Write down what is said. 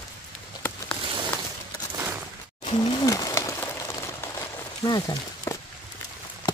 มาจ้ะ